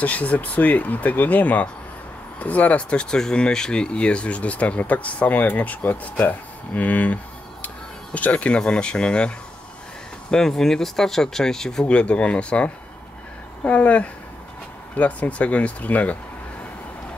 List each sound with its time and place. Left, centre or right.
0.0 s speech: left
10.3 s speech: centre
11.8 s speech: left